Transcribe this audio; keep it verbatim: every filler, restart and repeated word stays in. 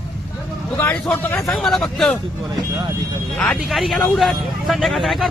तू गाडी सोडतो काय सांग मला फक्त. अधिकारी गेला उडत. संध्याकाळ काय कर.